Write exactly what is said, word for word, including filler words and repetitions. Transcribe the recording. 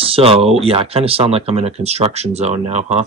So, yeah, I kind of sound like I'm in a construction zone now, huh?